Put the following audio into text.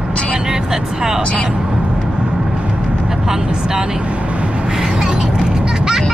I wonder if that's how upon Vistani.